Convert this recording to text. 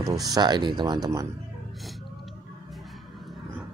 Rusak ini teman-teman.